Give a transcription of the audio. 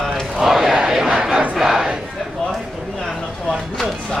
ขออย่าได้มาก้ำกาย และขอให้ผลงานละครเรื่องส